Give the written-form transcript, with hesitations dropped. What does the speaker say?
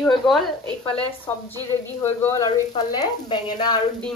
হৈ গ'ল, এইফালে চব্জি ৰেডি হৈ গ'ল আৰু এইফালে বেঙেনা আৰু ডিম।